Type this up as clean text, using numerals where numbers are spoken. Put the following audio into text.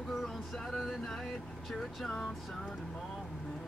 On Saturday night, church on Sunday morning.